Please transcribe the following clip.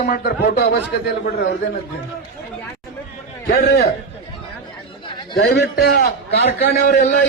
ಮಾಡ್ತಾರೆ, ಫೋಟೋ ಅವಶ್ಯಕತೆ ಇಲ್ಲ ಬಿಡ್ರಿ ಅವ್ರದೇನಂತೆ. ಕೇಳ್ರಿ, ದಯವಿಟ್ಟು ಕಾರ್ಖಾನೆಯವರೆಲ್ಲ.